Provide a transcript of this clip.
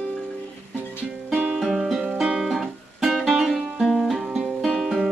(no speech)